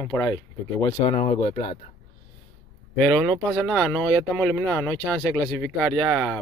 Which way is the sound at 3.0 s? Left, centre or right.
Centre.